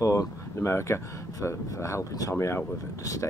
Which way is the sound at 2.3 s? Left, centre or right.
Left.